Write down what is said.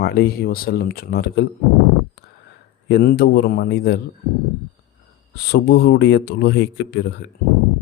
அலைஹி வஸல்லம் சொன்னார்கள், எந்த ஒரு மனிதர் சுபுஹுடைய தொழுகைக்கு பிறகு.